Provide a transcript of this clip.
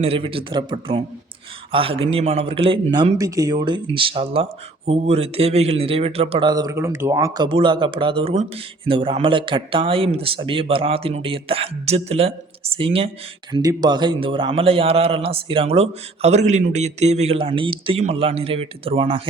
நிறைவேற்றி தரப்பட்டுரும். ஆக கண்ணியமானவர்களே, நம்பிக்கையோடு இன்ஷா அல்லாஹ் ஒவ்வொரு தேவைகள் நிறைவேற்றப்படாதவர்களும் துஆ கபூலாக்கப்படாதவர்களும் இந்த ஒரு அமலை கட்டாயம் இந்த சபே பராத்தினுடைய தஹஜ்ஜத்தில் செய்யுங்க. கண்டிப்பாக இந்த ஒரு அமலை யாரெல்லாம் செய்கிறாங்களோ அவர்களினுடைய தேவைகள் அனைத்தையும் அல்லாஹ் நிறைவேற்றி தருவானாக.